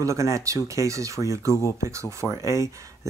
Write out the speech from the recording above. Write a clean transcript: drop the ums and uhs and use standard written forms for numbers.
We're looking at two cases for your Google Pixel 4a.